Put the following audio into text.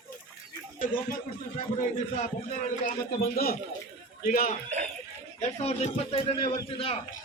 ಗೋಪಾಲಕೃಷ್ಣ ಸಾಹೇಬರು ಈ ದಿವಸ ಬೊಮ್ಮನಹಳ್ಳಿ ಗ್ರಾಮಕ್ಕೆ ಬಂದು ಈಗ 2025ನೇ ವರ್ಷದ.